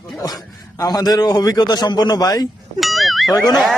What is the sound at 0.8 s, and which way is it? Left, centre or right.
A man's voice, left.